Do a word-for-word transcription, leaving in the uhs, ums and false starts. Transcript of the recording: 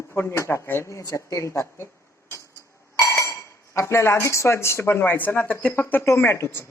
फोडणी टाकायला ह्याच्यात तेल टाकते. आपल्याला अधिक स्वादिष्ट बनवायचं ना, तर ते फक्त टोमॅटोचं.